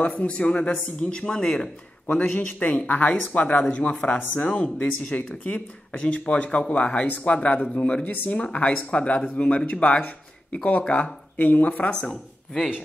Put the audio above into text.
Ela funciona da seguinte maneira. Quando a gente tem a raiz quadrada de uma fração, desse jeito aqui, a gente pode calcular a raiz quadrada do número de cima, a raiz quadrada do número de baixo e colocar em uma fração. Veja.